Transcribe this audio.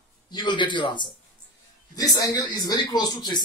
You will get your answer. This angle is very close to 360.